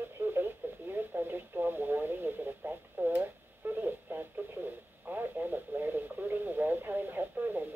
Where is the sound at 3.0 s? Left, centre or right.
Right.